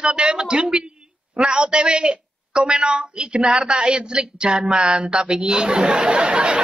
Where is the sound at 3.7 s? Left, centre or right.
Right.